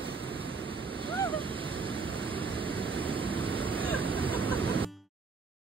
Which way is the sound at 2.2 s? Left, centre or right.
Centre.